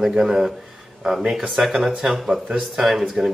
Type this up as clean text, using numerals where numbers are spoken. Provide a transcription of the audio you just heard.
They're gonna make a second attempt, but this time it's gonna